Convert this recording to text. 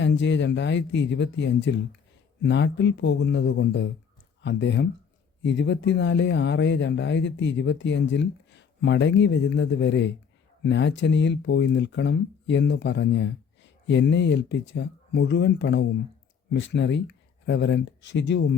5/2025 നാട്ടിൽ പോകുന്നതുകൊണ്ട് അദ്ദേഹം 24/6/2025 മടങ്ങി വരുന്നത് വരെ നാച്ചനിയിൽ പോയി നിൽക്കണം എന്ന് പറഞ്ഞ് എന്നെ ഏൽപ്പിച്ച മുഴുവൻ പണവും മിഷണറി റെവറൻഡ് ഷിജു.